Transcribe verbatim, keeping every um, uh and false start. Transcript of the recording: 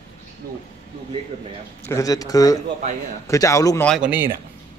ลูกลูกเล็กแบบไหนครับ คือจะคือ ทั่วไปเนี่ยเหรอ คือจะเอาลูกน้อยกว่านี่เนี่ย